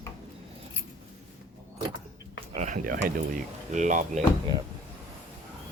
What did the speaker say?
เดี๋ยวให้ดูอีกรอบหนึ่งนะครับ